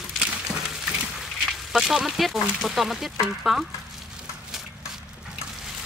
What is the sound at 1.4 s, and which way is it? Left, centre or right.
Speech, centre.